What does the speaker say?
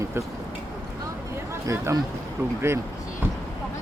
ตึก เลยตั้มโรงเรียน